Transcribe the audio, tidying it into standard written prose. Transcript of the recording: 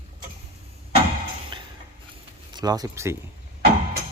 ล้อ 14